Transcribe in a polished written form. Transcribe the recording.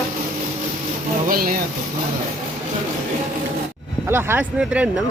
Mobile. Hello, hi ಸ್ನೇಹಿತರೆ.